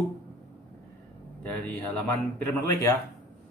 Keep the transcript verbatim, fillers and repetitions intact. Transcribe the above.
Dari halaman Premier League ya.